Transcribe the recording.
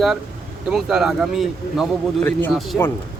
এবং তার আগামী নববধূ যিনি আসছেন।